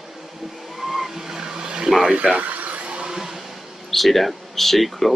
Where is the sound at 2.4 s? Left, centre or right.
Right.